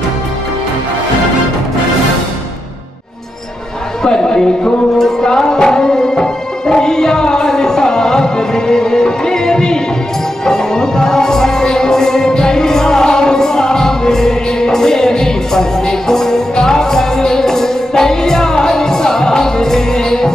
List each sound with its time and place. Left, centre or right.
4.0 s music: left